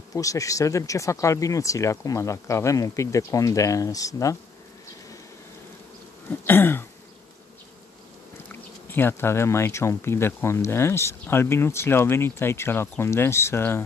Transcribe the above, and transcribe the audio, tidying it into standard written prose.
Pusă și să vedem ce fac albinuțile acum, dacă avem un pic de condens, da? Iată, avem aici un pic de condens. Albinuțile au venit aici la condens să